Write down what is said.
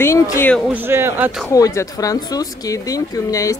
Дыньки уже отходят, французские дыньки. У меня есть.